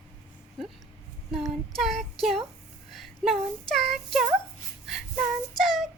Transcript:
นอนจ้าเกียว นอนจ้าเกียว นอนจ้า